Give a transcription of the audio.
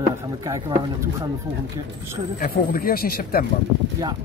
Gaan we kijken waar we naartoe gaan de volgende keer. Verschudden. En volgende keer is in september. Ja.